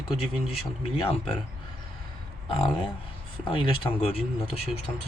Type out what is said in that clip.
Tylko 90 mA, ale no ileś tam godzin, no to się już tam coś